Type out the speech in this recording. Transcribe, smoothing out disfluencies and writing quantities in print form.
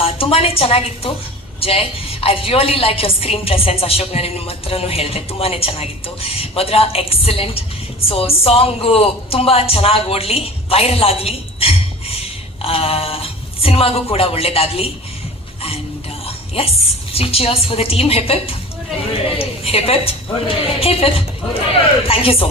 ತುಂಬಾನೇ ಚೆನ್ನಾಗಿತ್ತು ಜೈ. I really like your screen presence. Ashok, ನಾನು ನಿಮ್ಮ ಹತ್ರನೂ ಹೇಳಿದೆ, ತುಂಬಾನೇ ಚೆನ್ನಾಗಿತ್ತು. ಮಧುರಾ, excellent. So song ತುಂಬ ಚೆನ್ನಾಗಿ ಓಡಲಿ, ವೈರಲ್ ಆಗಲಿ, ಸಿನಿಮಾಗೂ ಕೂಡ ಒಳ್ಳೇದಾಗಲಿ. And yes, three cheers for the team. Hip hip hip hip hip hip. Thank you so.